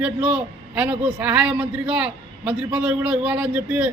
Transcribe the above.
ఆయనకు సహాయ మంత్రిగా మంత్రి పదవి కూడా ఇవ్వాలని చెప్పి.